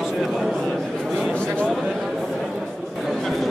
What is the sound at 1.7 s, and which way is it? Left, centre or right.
Chatter, centre.